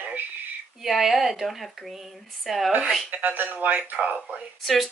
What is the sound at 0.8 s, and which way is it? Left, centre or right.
Speech, centre.